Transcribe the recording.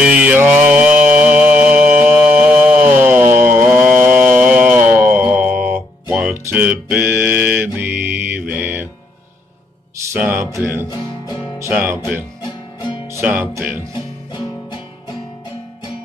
We all want to believe in something, something, something.